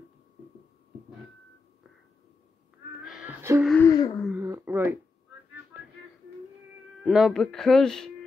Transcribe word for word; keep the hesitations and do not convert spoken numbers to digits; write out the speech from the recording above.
Right. Now, because